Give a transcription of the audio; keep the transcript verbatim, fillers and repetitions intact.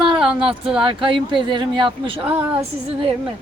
Anlattılar, kayınpederim yapmış. Aa, sizin ev mi?